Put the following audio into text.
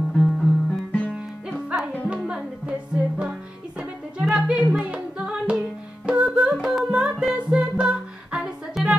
Ne faya numa ne teseba isebete jarabi mayandoni kububu mateseba anisa.